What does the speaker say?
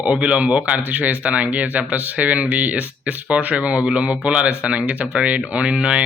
অবিলম্ব কার্তেশীয় স্থানাঙ্কে, chapter 7b স্পর্শ এবং অবিলম্ব পোলার স্থানাঙ্কে, chapter 8 অনির্ণয়।